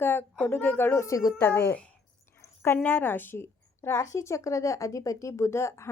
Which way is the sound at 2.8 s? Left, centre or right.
Left.